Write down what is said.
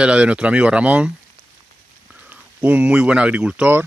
De nuestro amigo Ramón, un muy buen agricultor.